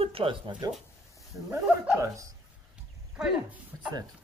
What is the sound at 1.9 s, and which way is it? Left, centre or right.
Speech, right.